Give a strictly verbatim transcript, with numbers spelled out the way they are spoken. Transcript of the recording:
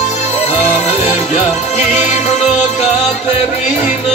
Αδέρφια ύμνο Κατερίνα.